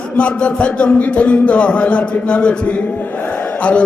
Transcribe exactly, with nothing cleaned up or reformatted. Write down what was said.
মাদ্রাসায় জঙ্গি ট্রেনিং দেওয়া হয় না, ঠিক না বেঠি? আর।